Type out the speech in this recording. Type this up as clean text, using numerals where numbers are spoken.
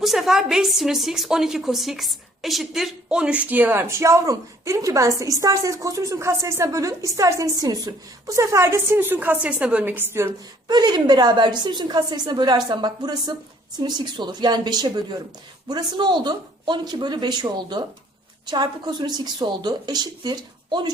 Bu sefer 5 sinüs x 12 cos x eşittir 13 diye vermiş. Yavrum dedim ki ben size isterseniz kosinüsün katsayısına bölün, isterseniz sinüsün. Bu sefer de sinüsün katsayısına bölmek istiyorum. Bölelim beraberce. Sinüsün katsayısına bölersem bak burası sinüs x olur. Yani 5'e bölüyorum. Burası ne oldu? 12 bölü 5 oldu. Çarpı kosinüs x oldu. Eşittir 13.